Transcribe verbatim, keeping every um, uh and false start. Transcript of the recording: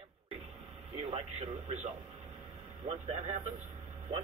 Every election result. Once that happens, once